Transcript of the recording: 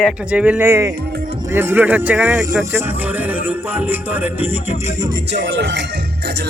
একটা টেবিল নিয়ে যে ধুলো হচ্ছে এখানে দেখতে পাচ্ছ। রূপালি তরে টিহিকি টিহিকি চলা।